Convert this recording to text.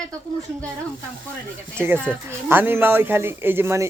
তো কোনো সঙ্গে এরকম কাম করে নাই। ঠিক আছে, আমি মা ওই খালি এই যে মানে।